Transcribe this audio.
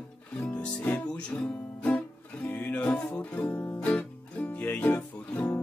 De ces beaux jours, une photo, vieille photo.